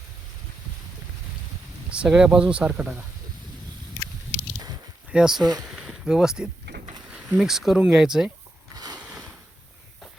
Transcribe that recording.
सगळ्या बाजून सारखं टाका. हे असं व्यवस्थित मिक्स करून घ्यायचं आहे.